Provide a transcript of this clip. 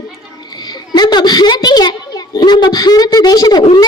ನಮ್ಮ ಭಾರತ ದೇಶದ ಉನ್ನತ.